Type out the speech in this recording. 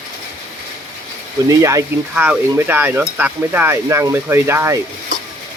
วันนี้ยายกินข้าวเองไม่ได้เนาะตักไม่ได้ นั่งไม่ค่อยได้